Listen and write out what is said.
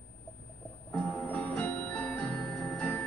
(no speech)